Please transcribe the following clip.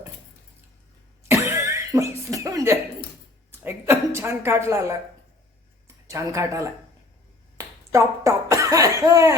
मस्त, म्हणजे एकदम छान खाटला आला, छान खाट आला, टॉप टॉप.